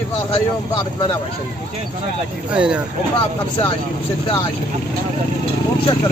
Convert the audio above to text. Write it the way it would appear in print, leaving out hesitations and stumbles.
آخر يوم باع ب 28. اي نعم. وباع ب 25 26 ومشكل.